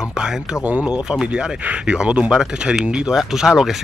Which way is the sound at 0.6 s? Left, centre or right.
Right.